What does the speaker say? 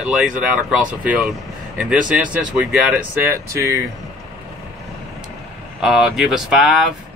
It lays it out across the field. In this instance, we've got it set to give us 5.